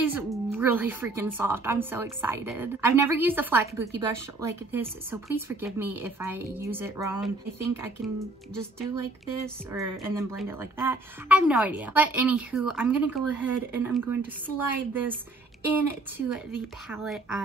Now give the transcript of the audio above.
It's really freaking soft. I'm so excited. I've never used a flat kabuki brush like this, so please forgive me if I use it wrong. I think I can just do like this and then blend it like that. I have no idea. But anywho, I'm gonna go ahead and I'm going to slide this into the palette.